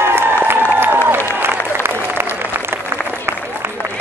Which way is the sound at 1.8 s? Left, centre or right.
Right.